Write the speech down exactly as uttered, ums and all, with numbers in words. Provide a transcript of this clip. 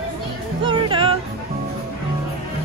Florida.